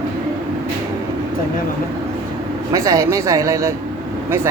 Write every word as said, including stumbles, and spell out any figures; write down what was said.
ใส่แม่มาไหม ไม่ใส่ไม่ใส่อะไรเลย ไม่ใส่